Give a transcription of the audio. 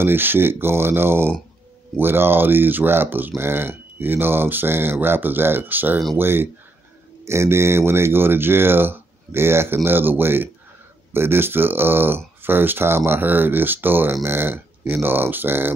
Funny shit going on with all these rappers, man. You know what I'm saying? Rappers act a certain way, and then when they go to jail, they act another way. But this the first time I heard this story, man. You know what I'm saying?